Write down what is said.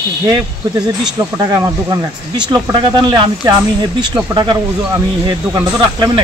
হে কইতেছে 20 লক্ষ টাকা আমার দোকান রাখছে। 20 লক্ষ টাকা টানলে আমি হে 20 লক্ষ টাকার আমি হে দোকানটা তো রাখলামই না।